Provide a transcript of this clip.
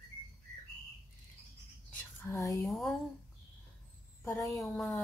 Tsaka yung parang yung mga